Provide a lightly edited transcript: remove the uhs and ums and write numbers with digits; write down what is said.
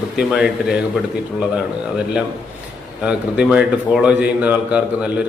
കൃത്യമായിട്ട് രേഖപ്പെടുത്തിയിട്ടുള്ളതാണ്. അതെല്ലാം കൃത്യമായിട്ട് ഫോളോ ചെയ്യുന്ന ആൾക്കാർക്ക് നല്ലൊരു